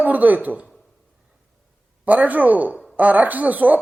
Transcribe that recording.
ಮುರಿದೋಯ್ತು. ಪರಶು ಆ ರಾಕ್ಷಸ.